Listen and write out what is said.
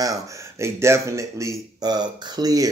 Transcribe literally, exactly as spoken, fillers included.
They definitely uh, clear.